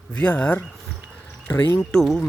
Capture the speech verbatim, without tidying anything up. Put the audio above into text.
We are trying to.